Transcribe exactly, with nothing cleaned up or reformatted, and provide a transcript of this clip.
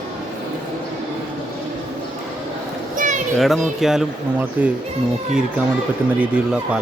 എവിടെ നോക്കിയാലും നമ്മൾക്ക് നോക്കിയിരിക്കാൻ വേണ്ടി പറ്റുന്ന രീതിയിലുള്ള.